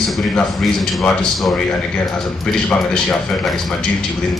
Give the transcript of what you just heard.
It's a good enough reason to write a story, and again, as a British Bangladeshi, I felt like it's my duty within